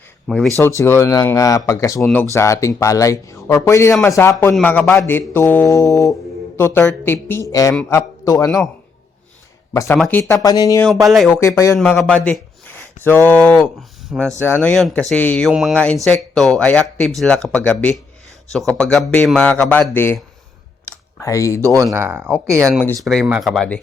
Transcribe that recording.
Mag-result siguro ng pagkasunog sa ating palay. Or pwede naman sa hapon, mga kabady, to 2:30 PM up to ano. Basta makita pa ninyo yung palay, okay pa yun, mga kabady. So, mas ano yun, kasi yung mga insekto ay active sila kapag gabi. So kapag gabi, mga kabady, ay doon, okay yan mag-spray, mga kabady.